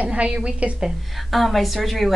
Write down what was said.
And how your week has been. My surgery